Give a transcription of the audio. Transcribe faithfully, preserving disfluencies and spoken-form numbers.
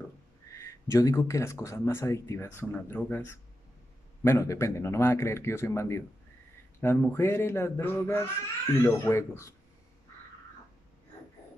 Yo digo que las cosas más adictivas son las drogas. Bueno, depende, no, no van a creer que yo soy un bandido. Las mujeres, las drogas y los juegos.